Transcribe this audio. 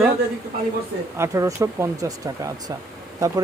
পানি পড়ছে। 1850 টাকা। আচ্ছা, তারপরে।